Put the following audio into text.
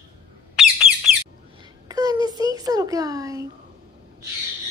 Goodness sakes, little guy.